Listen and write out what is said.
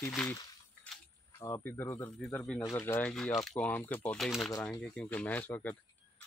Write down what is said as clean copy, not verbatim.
भी आप इधर उधर जिधर भी नज़र जाएगी आपको आम के पौधे ही नज़र आएंगे, क्योंकि मैं इस वक्त।